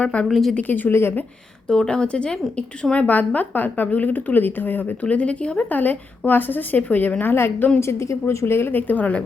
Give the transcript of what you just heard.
পাপড়িগুলো নিচের দিকে ঝুলে যাবে। তো ওটা হচ্ছে যে একটু সময় বাদ বাদ পাপড়িগুলোকে একটু তুলে দিতে হবে। তুলে দিলে কী হবে, তাহলে ও আস্তে আস্তে শেপ হয়ে যাবে, নাহলে একদম নিচের দিকে পুরো ঝুলে গেলে দেখতে ভালো লাগবে।